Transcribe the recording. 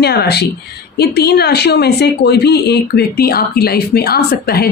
कन्या राशि। ये तीन राशियों में से कोई भी एक व्यक्ति आपकी लाइफ में आ सकता है।